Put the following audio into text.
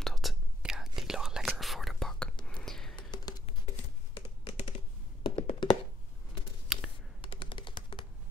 Omdat, ja, die lag lekker voor de bak.